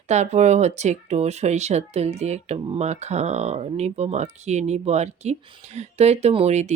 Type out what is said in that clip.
তারপরে হচ্ছে একটু সরিষার তেল দিয়ে একটু মাখিয়ে নিব আর কি। তো এই তো মুড়ি।